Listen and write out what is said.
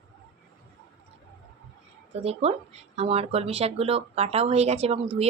তো দেখুন, আমার কলমি শাকগুলো কাটাও হয়ে গেছে এবং ধুয়ে।